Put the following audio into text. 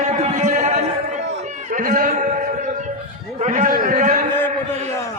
একটু পিছিয়ে যান। পিছন, পিছন, পিছন।